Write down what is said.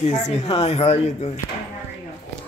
Excuse me. Hi, how are you doing? How are you?